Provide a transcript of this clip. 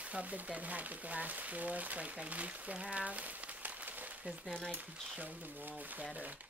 Cupboard that had the glass doors like I used to have, because then I could show them all better.